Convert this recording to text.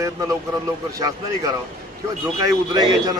प्रयत्न लवकरात लवकर शासनाने करावा किंवा जो काही उद्रेक याच्या.